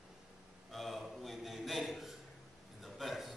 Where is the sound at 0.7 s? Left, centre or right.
Centre.